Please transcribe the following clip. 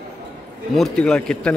ಮೂರ್ತಿಗಳ ಕೆತ್ತನೆ.